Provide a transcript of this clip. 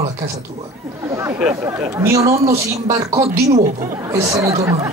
A casa tua. Mio nonno si imbarcò di nuovo e se ne tornò.